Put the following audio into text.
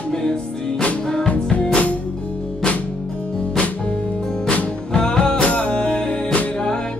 Misty mountain. Hide.